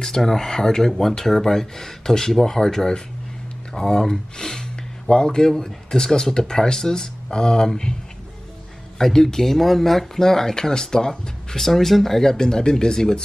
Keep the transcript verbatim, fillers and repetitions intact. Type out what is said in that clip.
External hard drive, one terabyte Toshiba hard drive. Um, while I'll give discuss what the price is, um, I do game on Mac now. I kind of stopped for some reason. I got been I've been busy with.